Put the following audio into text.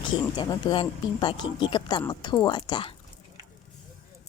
เข็งจ้ะเพื่อนๆ ปิ้งปลาเข็งกินกับตำบักถั่วจ้ะ